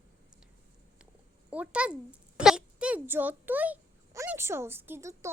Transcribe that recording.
ওটা দেখতে যতই অনেক সহজ, কিন্তু।